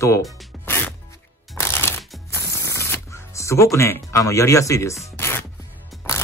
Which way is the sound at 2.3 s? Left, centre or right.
Centre.